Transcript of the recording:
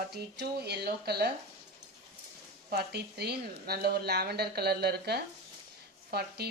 42 yellow colour. 43 நல்ல ஒரு lavender கலரில் இருக்கு. 40.